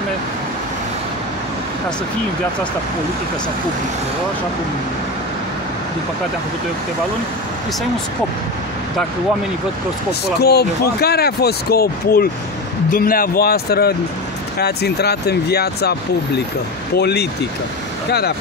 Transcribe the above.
Ca să fii în viața asta politică sau publică, așa cum din păcate am făcut-o eu câteva luni, trebuie să ai un scop. Dacă oamenii văd că scopul ăla nu e relevant, Scopul, care a fost scopul dumneavoastră ați intrat în viața publică, politică? Care a